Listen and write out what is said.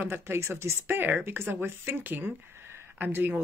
From that place of despair, because I was thinking, I'm doing all